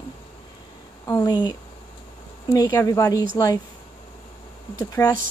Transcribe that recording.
Only make everybody's life depressed.